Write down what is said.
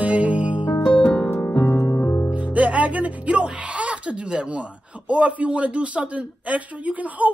The agony, you don't have to do that run. Or if you want to do something extra, you can hold.